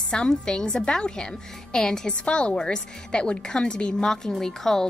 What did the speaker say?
Some things about him and his followers that would come to be mockingly called